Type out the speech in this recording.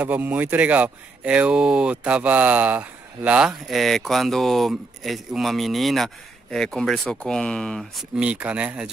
Tava muito legal. Eu tava lá quando uma menina conversou com Mika, né?